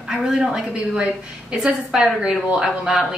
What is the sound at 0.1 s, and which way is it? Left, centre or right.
A woman's voice, centre.